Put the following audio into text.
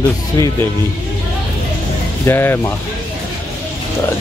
श्री देवी, जय माँ।